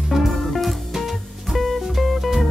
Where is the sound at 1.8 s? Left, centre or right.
Centre.